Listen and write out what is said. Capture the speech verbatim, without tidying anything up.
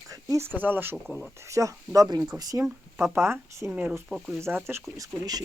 І сказала, що вколоти. Все, добренько всім, па-па, всім миру, спокою, затишку і скоріше.